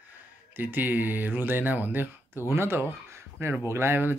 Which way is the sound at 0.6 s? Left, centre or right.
Right.